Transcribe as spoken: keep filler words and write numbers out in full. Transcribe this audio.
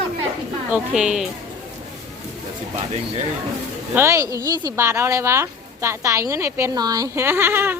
โอเค แปดสิบบาทเองเฮ้ย เฮ้ย อีกยี่สิบบาทเอาอะไรวะ จะจ่ายเงินให้เป็นหน่อย